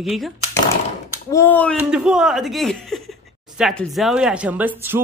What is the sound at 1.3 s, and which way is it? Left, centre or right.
Speech, centre.